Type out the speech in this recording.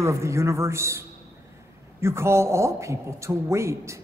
Of the universe, you call all people to wait.